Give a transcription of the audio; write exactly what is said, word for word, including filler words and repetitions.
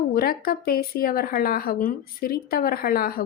உரக்கப் பேசியவர்களாகவும் சிரித்தவர்களாகவும்.